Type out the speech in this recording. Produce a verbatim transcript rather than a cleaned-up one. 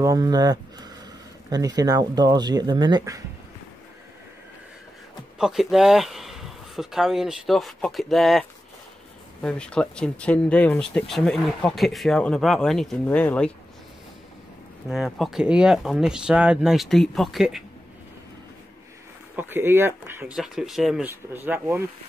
On uh, anything outdoorsy at the minute. Pocket there for carrying stuff, pocket there. Maybe it's collecting tinder, you want to stick something in your pocket if you're out and about or anything really. Now pocket here on this side, nice deep pocket. Pocket here, exactly the same as, as that one.